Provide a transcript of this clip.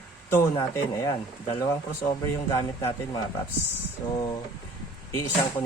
2 natin. Ayan, dalawang crossover yung gamit natin, mga paps. So, iisang